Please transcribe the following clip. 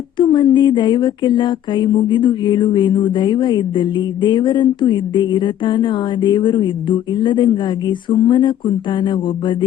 10 ಮಂದಿ ದೈವಕ್ಕೆಲ್ಲಾ ಕೈ ಮುಗಿದು ಹೇಳುವೇನು, ದೈವ ಇದ್ದಲ್ಲಿ ದೇವರಂತೂ ಇದ್ದೆ ಇರತಾನ. ಆ ದೇವರು ಇದ್ದು ಇಲ್ಲದಂಗಾಗಿ ಸುಮ್ಮನ ಕುಂತಾನ. ಒಬ್ಬ.